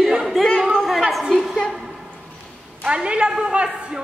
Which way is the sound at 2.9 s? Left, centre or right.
Centre.